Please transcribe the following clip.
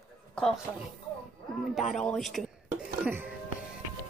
Coffee. My dad always drinks.